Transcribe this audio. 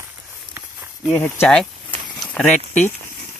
ये है चाय, रेड टी।